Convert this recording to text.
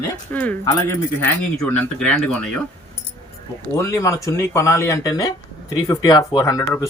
అలాగే మీకు హ్యాంగింగ్ చూడండి ఎంత గ్రాండ్ గా ఉన్నాయో. ఓన్లీ మన చున్నీ కొనాలి అంటేనే 350 are 400 rupees.